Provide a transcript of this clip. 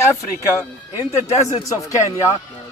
Africa, in the deserts of Kenya.